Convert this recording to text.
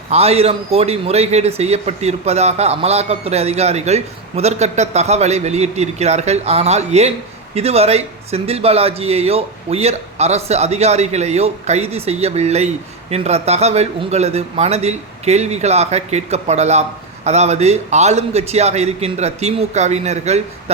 1000 கோடி முறைகேடு செய்யப்பட்டிருப்பதாக அமலாக்கத்துறை அதிகாரிகள் முதற்கட்ட தகவலை வெளியிட்டிருக்கிறார்கள். ஆனால் ஏன் இதுவரை செந்தில் பாலாஜியையோ உயர் அரசு அதிகாரிகளையோ கைது செய்யவில்லை என்ற தகவல் உங்களது மனதில் கேள்விகளாக கேட்கப்படலாம். அதாவது ஆளும் கட்சியாக இருக்கின்ற திமுகவினர்கள்.